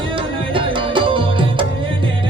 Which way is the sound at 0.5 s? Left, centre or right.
Right.